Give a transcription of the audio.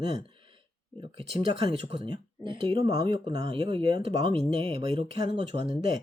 이렇게 짐작하는 게 좋거든요. 이때 이런 마음이었구나. 얘가 얘한테 마음이 있네. 막 이렇게 하는 건 좋았는데.